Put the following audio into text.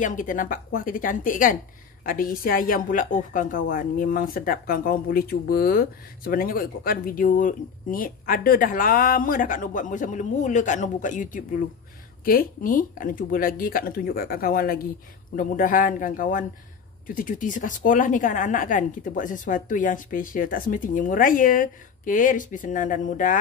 Ayam kita nampak kuah kita cantik kan? Ada isi ayam pula. Oh kawan-kawan, memang sedap, kawan-kawan boleh cuba. Sebenarnya kalau ikutkan video ni ada dah lama dah Kak Noh buat masa mula-mula Kak Noh buka YouTube dulu. Okey, ni Kak Noh cuba lagi, Kak Noh tunjuk kat kawan-kawan lagi. Mudah-mudahan kawan-kawan cuti-cuti sekolah ni kan, anak-anak kan, kita buat sesuatu yang special. Tak semestinya murah ya. Okey, resipi senang dan mudah.